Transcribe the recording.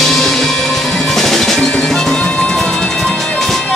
(no speech)